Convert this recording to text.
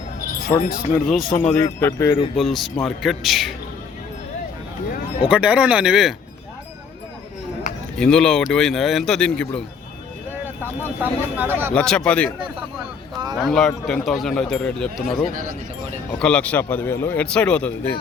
Friends, మీరు చూస్తున్నది Pebbair bulls market. ఒకటి రెండు నీవి ఇందులో ఒకటి పోయిందా? ఎంత దీనికి ఇప్పుడు? 1,10,000, 1,10,000 అయితే రేట్ చెప్తున్నారు. 1,10,000. ఎటు సైడ్ పోతుంది ఇది?